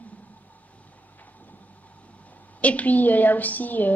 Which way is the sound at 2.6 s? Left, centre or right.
Left.